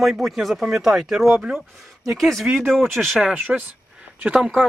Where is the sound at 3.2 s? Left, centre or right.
Right.